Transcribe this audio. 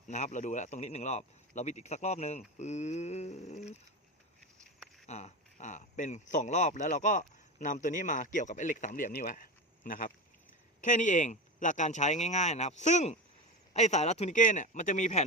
นะครับ เราดูแล้วตรงนี้หนึ่งรอบ เราบิดอีกสักรอบหนึ่งปึ๊บ เป็นสองรอบแล้วเราก็นำตัวนี้มาเกี่ยวกับไอ้เหล็กสามเหลี่ยมนี่ไว้ นะครับ แค่นี้เองหลักการใช้ง่ายๆนะครับ ซึ่ง ไอ้สายรัด tourniquet เนี่ยมันจะมีแผ่น